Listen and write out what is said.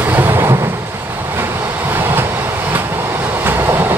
(no speech)